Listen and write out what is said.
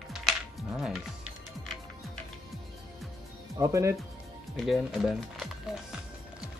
Nice. Open it again, Eben. Yes.